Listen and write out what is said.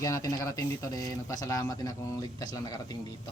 Natin nakarating dito, de nagpasalamat din akong ligtas lang nakarating dito.